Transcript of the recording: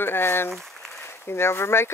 And you never make